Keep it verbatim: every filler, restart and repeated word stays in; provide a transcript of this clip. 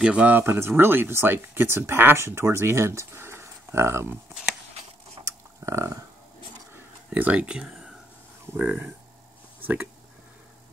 Give up, and it's really just like gets in passion towards the end. Um, uh, he's like, where it's like.